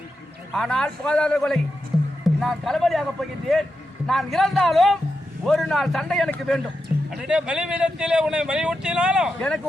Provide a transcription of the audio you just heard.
ஆனால் போதாத கொலை, நான் களபலியாக போகின்றேன். நான் இறந்தாலும் ஒரு நாள் சண்டை எனக்கு வேண்டும். அடடே, பலிபீடத்திலே உன்னை வலியுறுத்தினாலும் எனக்கு.